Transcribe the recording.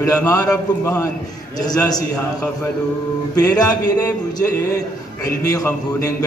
Ulamaa Rabbummaan jazaa sii haa kafalu. Beelaa fi dheebuu je'ee ilmii kan fuudhen.